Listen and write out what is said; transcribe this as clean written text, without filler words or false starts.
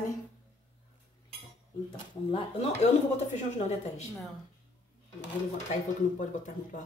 Né? Então, vamos lá. Eu não vou botar feijão não, né, Thaís? Não. Eu vou levantar, enquanto não pode botar muito arroz.